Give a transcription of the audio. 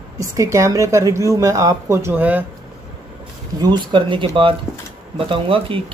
इसके कैमरे का रिव्यू मैं आपको जो है यूज़ करने के बाद बताऊंगा कि।